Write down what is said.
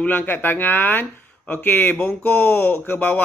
Mula angkat tangan. Okey, bongkok ke bawah.